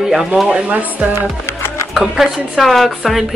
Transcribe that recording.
I'm all in my stuff. Compression socks, sign.